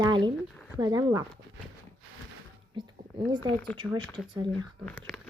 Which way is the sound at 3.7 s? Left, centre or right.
Right.